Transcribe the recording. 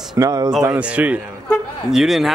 No, it was down the street. You didn't have.